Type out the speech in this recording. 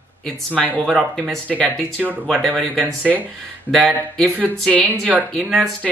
It's my over optimistic attitude, whatever you can say, that if you change your inner state